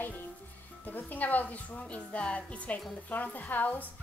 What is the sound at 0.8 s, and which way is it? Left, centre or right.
A woman's voice, left.